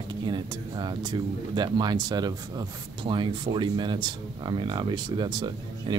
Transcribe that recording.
In it to that mindset of playing 40 minutes. I mean, obviously that's an